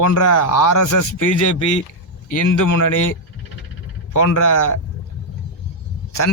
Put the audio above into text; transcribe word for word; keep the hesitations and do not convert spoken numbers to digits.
போன்ற RSS, BJP, Hindu முன்னணி போன்ற.